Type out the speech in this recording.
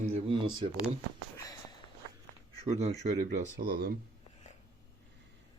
Şimdi bunu nasıl yapalım? Şuradan şöyle biraz alalım.